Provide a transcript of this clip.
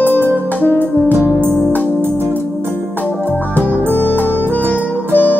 (no speech)